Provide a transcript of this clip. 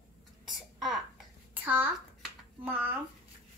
Up. Top. Mom.